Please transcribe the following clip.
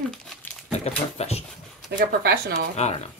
Like a professional. Like a professional. I don't know.